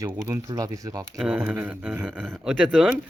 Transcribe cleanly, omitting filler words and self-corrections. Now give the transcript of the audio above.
오돈톨라비스 같기도 하거든요. 어쨌든.